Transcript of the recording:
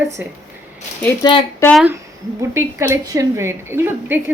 আছে। এটা একটা boutique collection red, এগুলো দেখে।